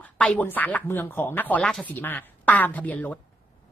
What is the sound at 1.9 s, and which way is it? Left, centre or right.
Speech, left.